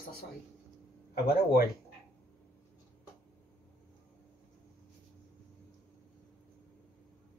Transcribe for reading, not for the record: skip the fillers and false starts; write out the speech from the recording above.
Só aí. Agora é o óleo.